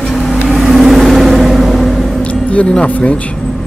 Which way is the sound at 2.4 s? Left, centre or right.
Left.